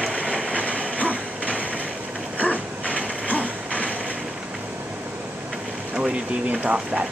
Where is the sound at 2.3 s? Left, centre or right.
Left.